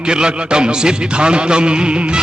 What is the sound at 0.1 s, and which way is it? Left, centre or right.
Music, right.